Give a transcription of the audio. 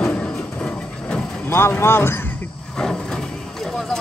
माल माल।